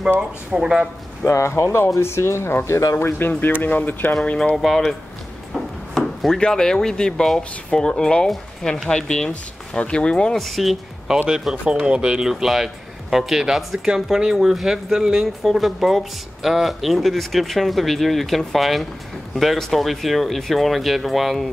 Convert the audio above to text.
Bulbs for that Honda Odyssey, okay, that we've been building on the channel, you know about it. We got LED bulbs for low and high beams. Okay, we want to see how they perform, what they look like. Okay, that's the company. We have the link for the bulbs in the description of the video. You can find their store if you want to get one.